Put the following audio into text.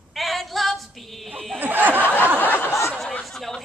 And loves beer. So there's no